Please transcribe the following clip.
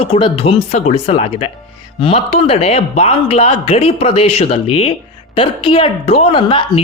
ಕೂಡ ಧ್ವಂಸಗೊಳಿಸಲಾಗಿದೆ. ಮತ್ತೊಂದೆಡೆ ಬಾಂಗ್ಲಾ ಗಡಿ ಪ್ರದೇಶದಲ್ಲಿ ಟರ್ಕಿಯ ಡ್ರೋನ್ ಅನ್ನ